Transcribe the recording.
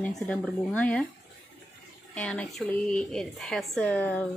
Yang sedang berbunga ya. And actually it has a